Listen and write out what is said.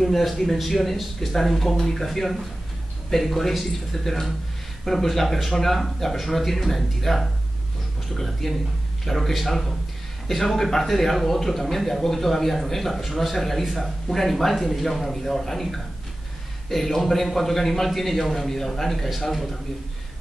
Unas dimensiones que están en comunicación, pericoresis, etc. Bueno, pues la persona tiene una entidad, por supuesto que la tiene, claro que es algo. Es algo que parte de algo otro también, de algo que todavía no es. La persona se realiza, un animal tiene ya una unidad orgánica. El hombre en cuanto que animal tiene ya una unidad orgánica, es algo también.